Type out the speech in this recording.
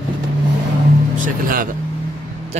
بالشكل هذا.